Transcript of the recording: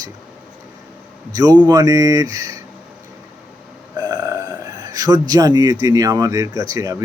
যৌবনের শয্যা নিয়ে তিনি আমাদের কাছে।